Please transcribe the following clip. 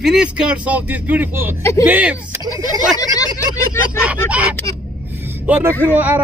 Mini skirts of these beautiful babes. और ना फिर वो आ रहा।